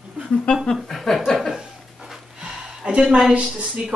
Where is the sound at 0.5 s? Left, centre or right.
Left.